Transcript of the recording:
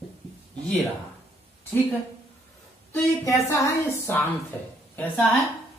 ये रहा, ठीक है। तो ये कैसा है? ये शांत है। कैसा है?